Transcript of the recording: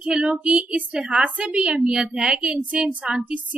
खेलों की इस लिहाज से भी अहमियत है कि इनसे इंसान की।